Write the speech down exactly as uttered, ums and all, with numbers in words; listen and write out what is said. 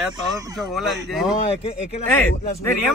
Ya todo, pinche bola. No, es que, es que la, Eh, la teníamos.